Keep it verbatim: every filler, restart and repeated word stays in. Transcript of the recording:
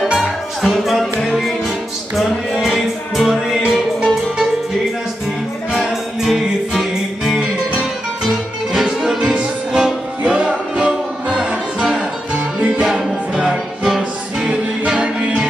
Στο πατέρι, στον Ιχωρή, πίνα στην αληθινή και στο δίσκο Γιώργο Μάτσα, γλυκιά μου φρακοσυριανή.